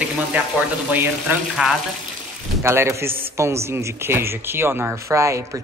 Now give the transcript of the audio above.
Tem que manter a porta do banheiro trancada. Galera, eu fiz esse pãozinho de queijo aqui, ó, no air fry, porque